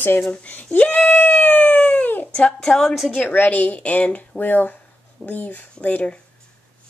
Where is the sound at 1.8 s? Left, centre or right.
Left.